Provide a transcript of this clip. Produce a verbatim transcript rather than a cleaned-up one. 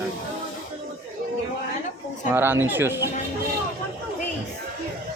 Mga running shoes.